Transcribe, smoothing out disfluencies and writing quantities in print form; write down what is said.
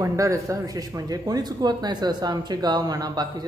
भंडाऱ्याचा विशेष म्हणजे कोणी चुकवत नाही सहसा, आमचे गाव म्हणा बाकीचे.